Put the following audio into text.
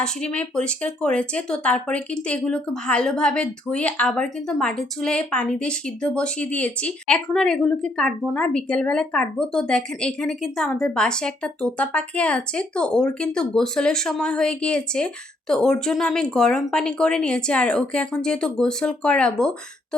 শাশুড়ি মাই পরিষ্কার করেছে। তো তারপরে কিন্তু এগুলোকে ভালোভাবে ধুয়ে আবার কিন্তু মাটির চুলায় পানি দিয়ে সিদ্ধ বসিয়ে দিয়েছি। এখন আর এগুলোকে কাটবো না, বিকেলবেলা কাটবো। তো দেখেন এখানে কিন্তু আমাদের বাসায় একটা তোতা পাখি আছে, তো ওর কিন্তু গোসলের সময় হয়ে গিয়েছে। তো ওর জন্য আমি গরম পানি করে নিয়েছি, আর ওকে এখন যেহেতু গোসল করাবো, তো।